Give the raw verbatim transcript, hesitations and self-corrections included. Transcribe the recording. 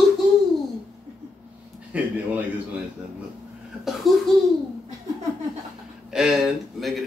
They went like this when I said, look. And make it.